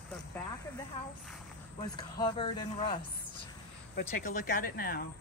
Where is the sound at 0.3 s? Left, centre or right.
Centre; by 5.0 s left.